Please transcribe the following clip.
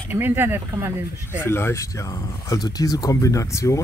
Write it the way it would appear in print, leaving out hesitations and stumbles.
Im Internet kann man den bestellen. Vielleicht ja. Also diese Kombination.